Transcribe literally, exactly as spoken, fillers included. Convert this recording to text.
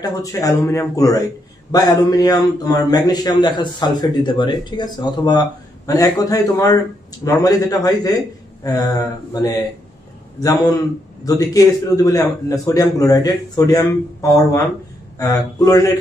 হচ্ছে aluminium chloride বা aluminium তোমার ম্যাগনেসিয়াম দেখা সালফেট দিতে পারে, ঠিক আছে? অথবা মানে এক কথায় তোমার নর্মালি যেটা হয় যে মানে যেমন যদি কে এস যদি বলে সোডিয়াম ক্লোরাইডের sodium power one, ক্লোরিনের।